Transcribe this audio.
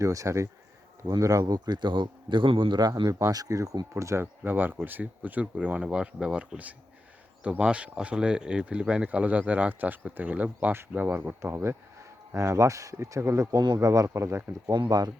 ছাড়ি। তো বন্ধুরা উপকৃত হোক। দেখুন বন্ধুরা, আমি বাঁশ কীরকম পর্যায়ে ব্যবহার করছি, প্রচুর পরিমাণে বাঁশ ব্যবহার করছি। তো বাঁশ আসলে এই ফিলিপাইনি কালো জাতের আখ চাষ করতে গেলে বাঁশ ব্যবহার করতে হবে। বাঁশ ইচ্ছা করলে কমও ব্যবহার করা যায়, কিন্তু কম বার।